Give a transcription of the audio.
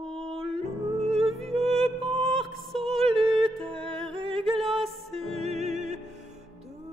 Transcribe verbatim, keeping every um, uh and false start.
Dans le vieux parc solitaire et glacé.